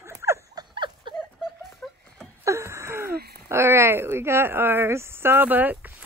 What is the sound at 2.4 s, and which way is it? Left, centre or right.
Speech, right.